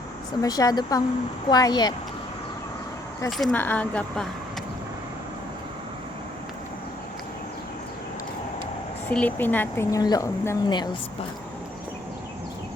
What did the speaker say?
So masyado pang quiet kasi maaga pa. Silipin natin yung loob ng nail spa.